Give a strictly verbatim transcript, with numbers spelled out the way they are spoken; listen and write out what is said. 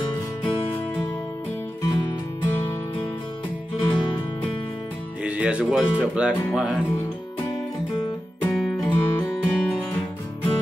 Easy as it was to tell black from white.